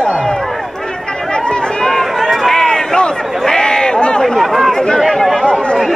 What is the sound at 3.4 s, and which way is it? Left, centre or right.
Chatter, left.